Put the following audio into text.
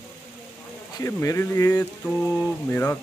ये मेरे लिए तो मेरा।